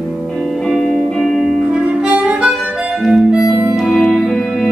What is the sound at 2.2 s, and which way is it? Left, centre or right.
Harmonica, centre.